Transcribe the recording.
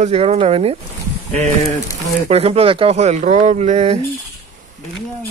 Llegaron a venir? Por ejemplo, de acá abajo del Roble. Sí, venían.